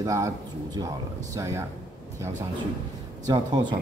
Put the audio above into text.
拉足就好了，下压挑上去，叫透船。